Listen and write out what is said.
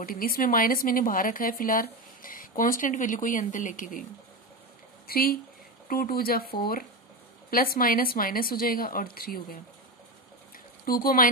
इसमें माइनस मैंने बाहर रखा है फिलहाल, कांस्टेंट वैल्यू को ही अंदर लेके गई हूँ। 3 2 2 जा 4, plus minus minus हो जाएगा और 3 हो गया। 2 को माइनस।